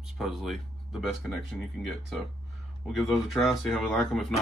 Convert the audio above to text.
Supposedly the best connection you can get. So we'll give those a try, see how we like them. If not,